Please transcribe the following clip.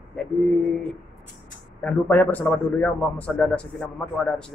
Jadi jangan lupa ya berselawat dulu ya. Allahumma shalli ala sayyidina Muhammad wa ala ali.